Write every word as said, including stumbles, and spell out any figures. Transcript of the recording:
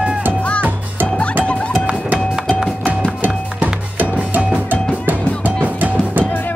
(no speech)